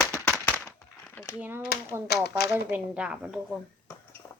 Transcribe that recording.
โอเคนะทุกคนต่อไปก็จะเป็นดาบนะทุกคน